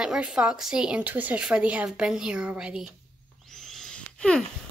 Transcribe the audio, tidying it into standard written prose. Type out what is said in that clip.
Nightmare Foxy and Twisted Freddy have been here already.